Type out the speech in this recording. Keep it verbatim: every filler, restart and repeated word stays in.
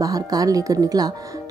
बाहर कार लेकर निकला।